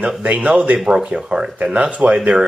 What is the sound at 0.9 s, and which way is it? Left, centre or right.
Speech, centre.